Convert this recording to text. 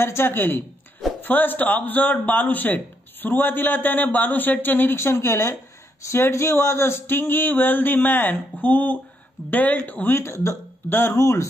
चर्चा केली. First observed Balu Sheth. सुरुवातीला त्याने बालू शेठचे निरीक्षण केले. Sethji was a stingy wealthy man who dealt with the rules.